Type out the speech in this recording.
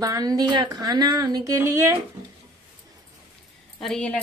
बांध दिया खाना उनके लिए। और ये।